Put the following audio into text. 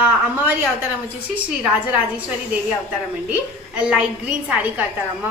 అమ్మవారి అవతారం వచ్చేసి శ్రీ రాజరాజేశ్వరి దేవి అవతారం అండి. లైట్ గ్రీన్ శారీ కడతారు అమ్మ.